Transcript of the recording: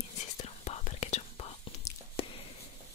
Insistere un po' perché c'è un po'.